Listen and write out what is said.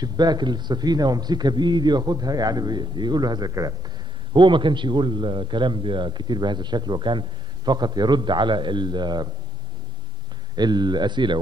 شباك السفينة وامسكها بايدي واخدها، يعني بيقولوا هذا الكلام. هو ما كانش يقول كلام كتير بهذا الشكل، وكان فقط يرد على الأسئلة.